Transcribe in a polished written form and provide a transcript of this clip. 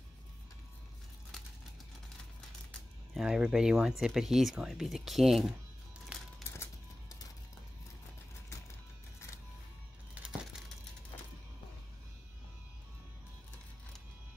Now everybody wants it, but he's going to be the king.